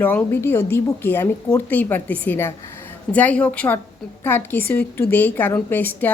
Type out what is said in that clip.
Long video দিব কি আমি করতেই পারতেছি না। যাই হোক, শর্টকাট কিছু একটু দেই, কারণ পেজটা।